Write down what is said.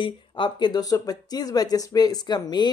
आपके 225 बैचेस पे इसका मेन।